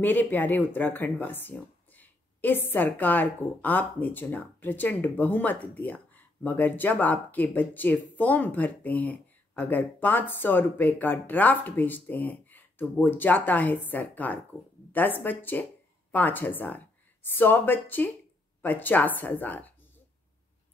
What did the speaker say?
मेरे प्यारे उत्तराखंड वासियों, इस सरकार को आपने चुना, प्रचंड बहुमत दिया, मगर जब आपके बच्चे फॉर्म भरते हैं, अगर 500 रुपए का ड्राफ्ट भेजते हैं तो वो जाता है सरकार को। 10 बच्चे 5,000, 100 बच्चे 50,000।